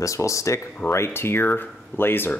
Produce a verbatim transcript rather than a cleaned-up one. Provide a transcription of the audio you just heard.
This will stick right to your laser.